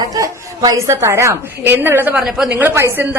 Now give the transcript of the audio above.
പൈസ തരാം എന്നുള്ളത് പറഞ്ഞപ്പോ നിങ്ങൾ പൈസ.